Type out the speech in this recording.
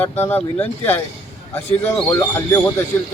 संघटनांना विनंती आहे, अशी जर हल्ले होत असेल.